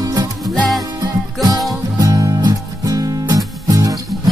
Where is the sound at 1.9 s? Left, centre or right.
Right.